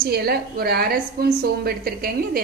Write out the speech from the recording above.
இலை, ஒரு அரை ஸ்பூன் சோம்பு எடுத்திருக்கேங்க. இது